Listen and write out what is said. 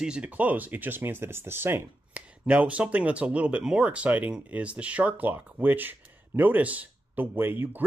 Easy to close, it just means that it's the same. Now, something that's a little bit more exciting is the SharkLock, which notice the way you grip.